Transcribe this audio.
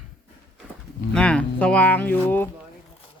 น่ะ สว่างอยู่